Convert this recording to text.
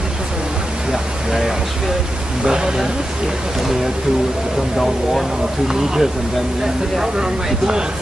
Yeah. And then he had to come down 1 or 2 meters and then.